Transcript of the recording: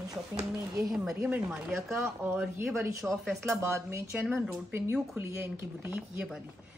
Shopping में ये है मरियम एंड मारिया का, और ये वाली शॉप फैसलाबाद में चैनवन रोड पे न्यू खुली है इनकी बुटीक, ये वाली।